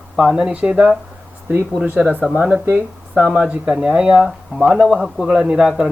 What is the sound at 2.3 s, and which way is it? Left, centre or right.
Speech, centre.